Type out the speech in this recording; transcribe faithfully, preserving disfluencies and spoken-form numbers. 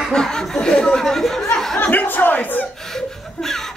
New choice!